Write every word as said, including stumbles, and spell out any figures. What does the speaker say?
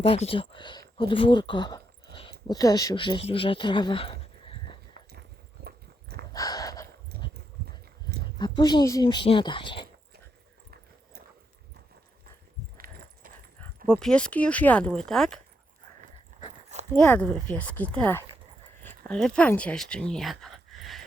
Bardzo podwórko, bo też już jest duża trawa. A później zjem śniadanie. Bo pieski już jadły, tak? Jadły pieski, tak. Ale pancia jeszcze nie jadła.